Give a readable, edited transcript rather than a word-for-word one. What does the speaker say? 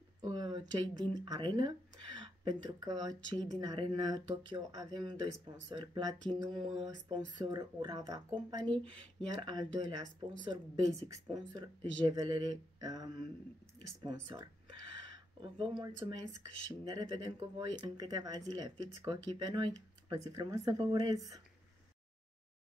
Cei din arenă, pentru că cei din arenă Tokyo avem doi sponsori, Platinum sponsor Urava Company, iar al doilea sponsor, Basic sponsor, Jewelry sponsor. Vă mulțumesc și ne revedem cu voi în câteva zile. Fiți cu ochii pe noi! O zi frumoasă vă urez!